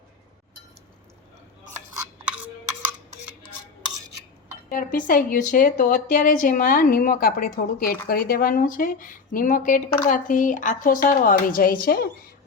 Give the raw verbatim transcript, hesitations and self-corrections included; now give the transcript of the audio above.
પીસાઈ ગયું છે, તો અત્યારે જ એમાં નિમક આપણે થોડુંક એડ કરી દેવાનું છે. નિમક એડ કરવાથી આથો સારો આવી જાય છે.